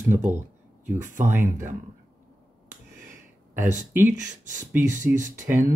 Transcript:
Reasonable you find them. As each species tends